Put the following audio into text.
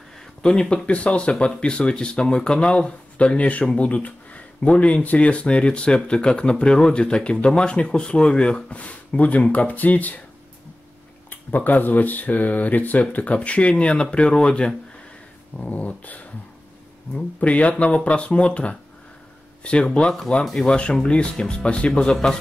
Кто не подписался, подписывайтесь на мой канал. В дальнейшем будут более интересные рецепты как на природе, так и в домашних условиях. Будем коптить, показывать рецепты копчения на природе. Вот. Ну, приятного просмотра. Всех благ вам и вашим близким. Спасибо за просмотр.